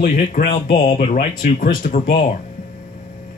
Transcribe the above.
Hit ground ball, but right to Christopher Barr.